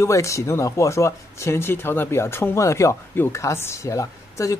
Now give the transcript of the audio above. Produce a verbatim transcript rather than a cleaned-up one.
未启动的，或者说前期调整比较充分的票又卡死钱了，这就。